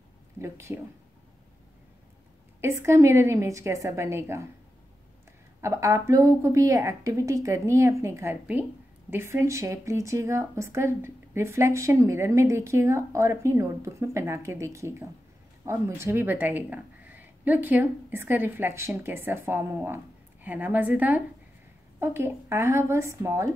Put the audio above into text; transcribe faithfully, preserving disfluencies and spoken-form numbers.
Look here, इसका mirror image कैसा बनेगा। अब आप लोगों को भी ये एक्टिविटी करनी है अपने घर पे। डिफरेंट शेप लीजिएगा, उसका रिफ्लेक्शन मिरर में देखिएगा और अपनी नोटबुक में बना के देखिएगा और मुझे भी बताइएगा। लुक here, इसका रिफ्लेक्शन कैसा फॉर्म हुआ है ना, मज़ेदार। Okay, I have a small.